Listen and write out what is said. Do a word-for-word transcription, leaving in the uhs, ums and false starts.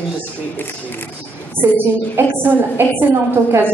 Industry issues. C'est une excellente occasion.